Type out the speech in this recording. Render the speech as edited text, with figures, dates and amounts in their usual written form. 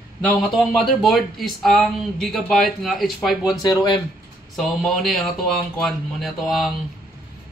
Now, ang atoang motherboard is ang Gigabyte nga H510M. So mao ni ang atoang kuan, mao ni atoang.